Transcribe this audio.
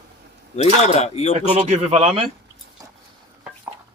No i dobra, i Ekologię wywalamy?